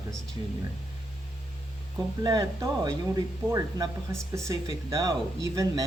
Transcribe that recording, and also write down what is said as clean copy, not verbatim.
Jr. Kompleto yung report, napaka-specific daw. Even